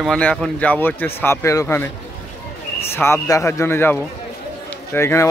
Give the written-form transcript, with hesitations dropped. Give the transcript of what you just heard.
মানে এখন যাব হচ্ছে সাপের ওখানে, সাপ দেখার জন্য যাব। তো এখানে।